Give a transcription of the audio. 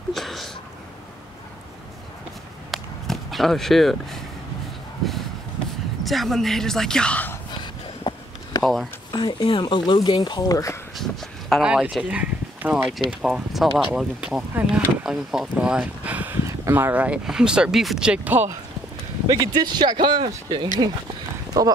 Oh shoot. Damn, the haters like y'all. Pauler. I am a Logan Pauler. I don't like Jake. I don't like Jake Paul. It's all about Logan Paul. I know. Logan Paul for life. Am I right? I'm gonna start beef with Jake Paul. Make a diss track, huh? I'm just kidding. It's all about